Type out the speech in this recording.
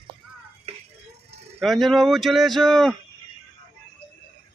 রঞ্জন বাবু চলে এসো।